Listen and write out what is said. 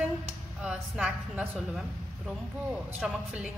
ஸ்நாக்ஸ்ன்னு தான் சொல்லுவேன். ரொம்ப ஸ்டொமக் ஃபில்லிங்.